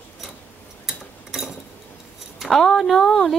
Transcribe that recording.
Oh no.